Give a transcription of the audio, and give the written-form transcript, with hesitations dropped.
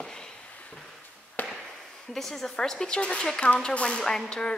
This is the first picture that you encounter when you enter.